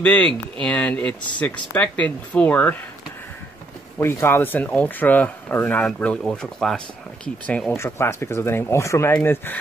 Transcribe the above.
Big, and it's expected for, what do you call this, an ultra, or not really ultra class. I keep saying ultra class because of the name Ultra Magnus.